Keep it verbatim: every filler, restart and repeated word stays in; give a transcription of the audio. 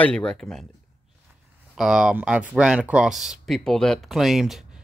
Highly recommend it. Um, I've ran across people that claimed